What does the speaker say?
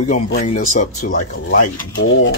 We're going to bring this up to like a light boil.